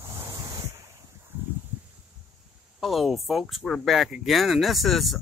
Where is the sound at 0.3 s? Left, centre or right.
Right.